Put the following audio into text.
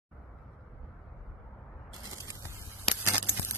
(no speech)